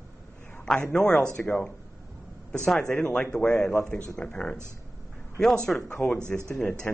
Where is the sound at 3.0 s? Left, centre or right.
Left.